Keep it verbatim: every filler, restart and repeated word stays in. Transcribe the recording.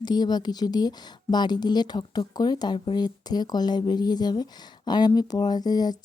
দিয়ে বা কিছু দিয়ে বাড়ি দিলে ঠক ঠক করে তারপরে এর থেকে কলাই বেরিয়ে যাবে। আর আমি পড়াতে যাচ্ছি।